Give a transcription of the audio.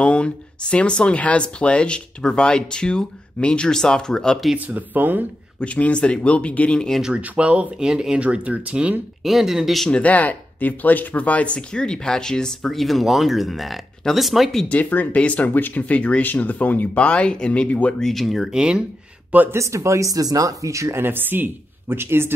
Phone, Samsung has pledged to provide two major software updates for the phone, which means that it will be getting Android 12 and Android 13. And in addition to that, they've pledged to provide security patches for even longer than that. Now, this might be different based on which configuration of the phone you buy and maybe what region you're in, but this device does not feature NFC, which is